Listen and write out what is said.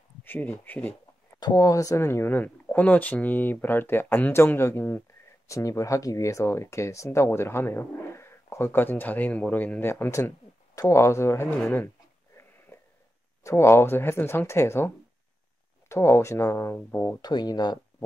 휘리, 휘리. Toe out을 쓰는 이유는 코너 진입을 할 때 안정적인 진입을 하기 위해서 이렇게 쓴다고들 하네요. 거기까지는 자세히는 모르겠는데 아무튼 toe out을 해놓으면은 toe out을 해둔 상태에서 toe out이나 뭐 toe in이나.